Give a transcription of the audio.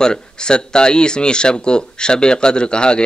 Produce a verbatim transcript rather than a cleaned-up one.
पर सत्ताईसवीं शब को शब क़द्र कहा गया।